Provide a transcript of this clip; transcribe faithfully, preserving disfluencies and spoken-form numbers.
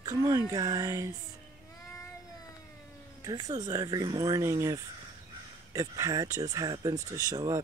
Come on, guys. This is every morning if if Patches happens to show up.